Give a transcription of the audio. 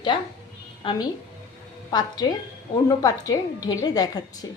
এটা আমি অন্য পাত্রে ঢেলে দেখাচ্ছি।